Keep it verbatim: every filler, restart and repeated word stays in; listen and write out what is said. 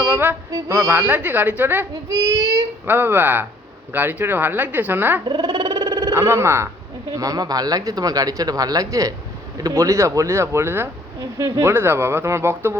বাবা, তোমার ভাল লাগছে গাড়ি চড়ে? বাবা, গাড়ি চড়ে ভাল লাগছে সোনা? আমার মা, মামা ভাল লাগছে তোমার গাড়ি চড়ে? ভাল লাগছে? একটু বলি দাও, বলি দাও, বলে দাও, বলে দাও বাবা তোমার বক্তব্য।